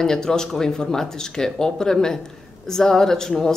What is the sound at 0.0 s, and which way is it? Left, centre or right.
Speech, centre.